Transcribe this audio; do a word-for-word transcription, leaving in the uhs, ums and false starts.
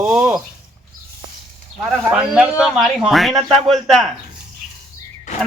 મારા પંદર તો મારી હોમી નતા બોલતા.